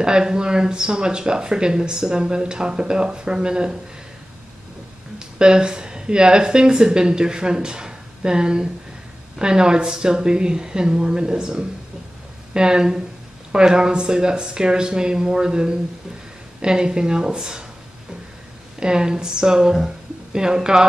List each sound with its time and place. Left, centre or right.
0.0 s speech: centre
5.4 s speech: right
18.8 s speech: centre